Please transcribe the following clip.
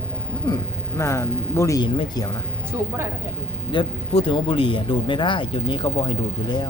น่าบุหรี่ไม่เกี่ยวนะ สูบบ่ได้แล้วอย่าดูด เดี๋ยวพูดถึงว่าบุหรี่อะดูดไม่ได้ จุดนี้เขาบอกให้ดูดอยู่แล้ว